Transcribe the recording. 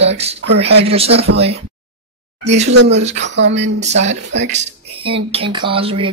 Or hydrocephaly. These are the most common side effects and can cause